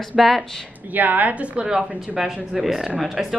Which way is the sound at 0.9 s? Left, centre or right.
Right.